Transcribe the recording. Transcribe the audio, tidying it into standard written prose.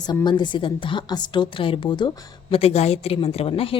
ಸಂಬಂಧಿಸಿದಂತಹ ಅಷ್ಟೋತ್ತರ ಇರ್ಬೋದು ಮತ್ತು ಗಾಯತ್ರಿ ಮಂತ್ರವನ್ನು.